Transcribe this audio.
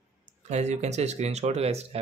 As you can see screenshot guys, tap.